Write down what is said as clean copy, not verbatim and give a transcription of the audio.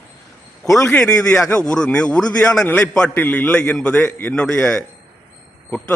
கொள்கை ரீதியாக ஒரு உறுதியான நிலைப்பாட்டில் இல்லை என்பதே என்னுடைய குற்ற.